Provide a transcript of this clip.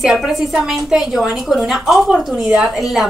Precisamente, Giovanni, con una oportunidad laboral.